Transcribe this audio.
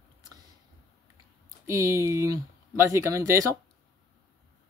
Y básicamente eso.